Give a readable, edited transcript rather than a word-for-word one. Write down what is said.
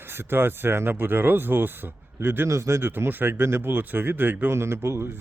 Ситуація набуде розголосу, людину знайду, тому що якби не було цього відео, якби воно не було.